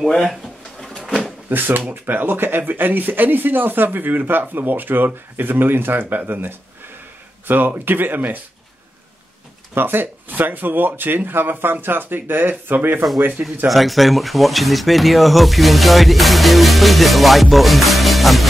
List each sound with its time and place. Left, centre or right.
0.1 s drawer open or close: centre
1.5 s speech: right
9.8 s speech: right
13.7 s speech: centre